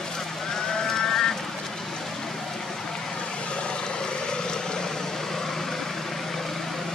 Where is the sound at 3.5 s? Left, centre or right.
Left; by 5.7 s centre.